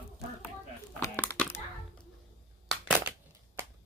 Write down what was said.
Perfect that time.